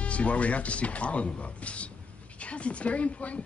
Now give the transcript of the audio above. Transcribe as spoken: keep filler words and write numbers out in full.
See why we have to see Harlan about this. Because it's very important.